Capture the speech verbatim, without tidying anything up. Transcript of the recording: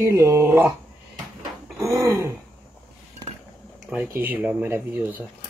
Jiló. Olha que jiló maravilhoso.